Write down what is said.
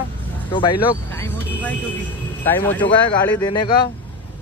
तो भाई लोग टाइम हो चुका है, क्योंकि टाइम हो चुका है गाड़ी देने का।